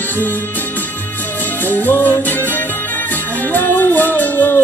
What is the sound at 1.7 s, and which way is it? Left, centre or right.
Music, left.